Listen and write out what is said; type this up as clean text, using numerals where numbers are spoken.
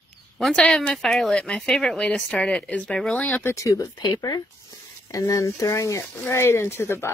Once I have my fire lit, my favorite way to start it is by rolling up a tube of paper and then throwing it right into the bottom.